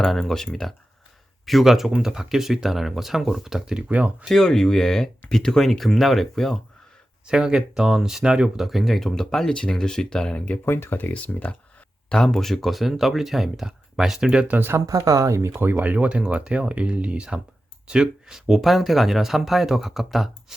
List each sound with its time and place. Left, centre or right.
0.0 s speech: centre
1.5 s speech: centre
3.8 s speech: right
4.3 s speech: centre
7.3 s speech: centre
9.5 s speech: centre
10.7 s speech: left
11.1 s speech: left
12.0 s speech: centre
15.2 s speech: right
15.5 s speech: right
16.0 s speech: right; by 20.6 s centre